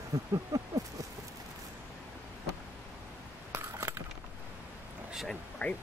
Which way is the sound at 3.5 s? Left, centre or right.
Right.